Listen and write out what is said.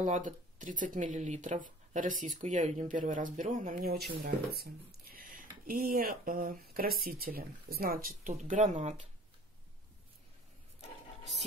Шоколада 30 мл, российскую. Я ее не первый раз беру, она мне очень нравится. И красители. Значит, тут гранат.